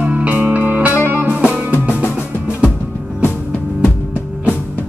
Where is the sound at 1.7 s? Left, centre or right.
Left.